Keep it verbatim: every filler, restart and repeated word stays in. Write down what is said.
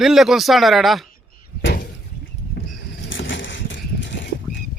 నీళ్ళు కొంచుతాడారు ఆడ.